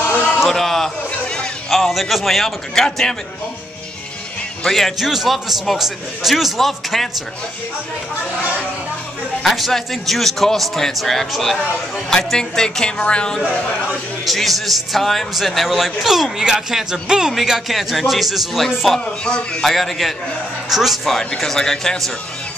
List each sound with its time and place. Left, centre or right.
0.5 s a sound: centre
1.2 s a sound: centre
1.7 s a man's voice: centre
4.6 s a man's voice: centre
4.9 s a man's voice: centre
9.4 s a man's voice: centre
14.2 s a man's voice: centre
19.2 s speech: centre
19.6 s a man's voice: centre